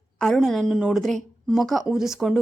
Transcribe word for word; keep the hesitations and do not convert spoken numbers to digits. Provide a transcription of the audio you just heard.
ಅರುಣನನ್ನು ನೋಡಿದ್ರೆ ಮುಖ ಊದಿಸ್ಕೊಂಡು.